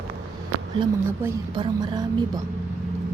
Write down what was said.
Hala mga bay, parang marami ba?